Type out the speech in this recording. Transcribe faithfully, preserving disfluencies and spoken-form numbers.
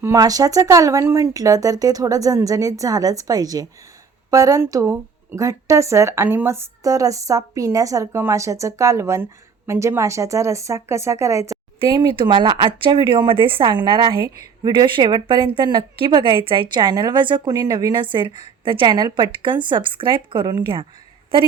माशाचं कालवण म्हटलं तर ते थोडं झणझणीत झालंच पाहिजे, परंतु घट्टसर आणि मस्त रस्सा पिण्यासारखं माशाचं कालवण म्हणजे माशाचा रस्सा कसा करायचा ते मी तुम्हाला आजच्या व्हिडिओमध्ये सांगणार आहे. व्हिडिओ शेवटपर्यंत नक्की बघायचा आहे. चॅनलवर जर कुणी नवीन असेल तर चॅनल पटकन सबस्क्राईब करून घ्या. तर.